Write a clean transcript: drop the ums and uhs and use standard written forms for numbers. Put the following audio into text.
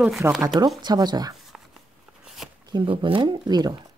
들어가도록 접어줘요. 긴 부분은 위로.